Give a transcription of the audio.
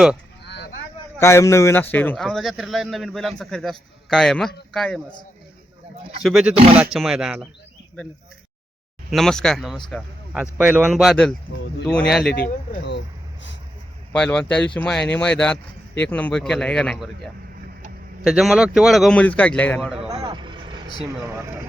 कायम नवीन असते तुमचं? आमचा जत्रेला नवीन बैल आमचा खरेदी असतो. कायम हा? कायमच. शुभेच्छा तुम्हाला आजच्या मैदानाला. धन्यवाद. नमस्कार. नमस्कार. आज पैलवान बादल दोन्ही आणले ती. हो. पैलवान त्या दिवशी मायाने मैदानात एक नंबर केलाय का नाही? त्याच्या मला वाटते वडगाव मध्येच काढलाय का नाही? वडगाव सीमेला मारला.